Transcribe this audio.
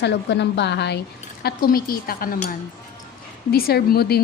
Loob ka ng bahay at kumikita ka naman. Deserve mo din.